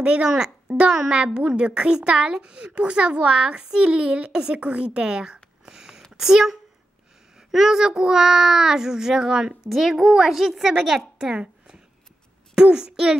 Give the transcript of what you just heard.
Dans ma boule de cristal pour savoir si l'île est sécuritaire. Tiens, nous au courage, Jérôme. Diego agite sa baguette. Pouf, il